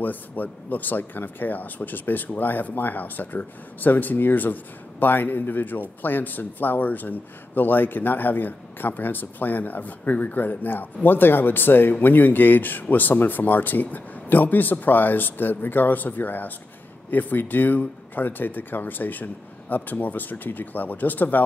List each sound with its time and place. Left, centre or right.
0.0 s a man's voice: left